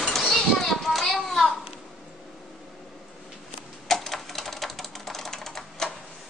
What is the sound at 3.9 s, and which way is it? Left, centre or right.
Typewriter, centre.